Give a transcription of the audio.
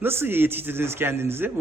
Nasıl yetiştirdiniz kendinizi?